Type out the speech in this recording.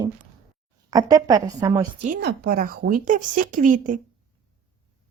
А тепер самостійно порахуйте всі квіти.